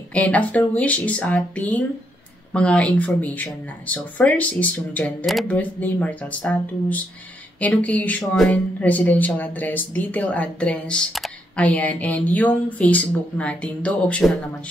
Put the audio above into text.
And after which is ating mga information na. So, first is yung gender, birthday, marital status, education, residential address, detail address, ayan, and yung Facebook natin, though optional naman.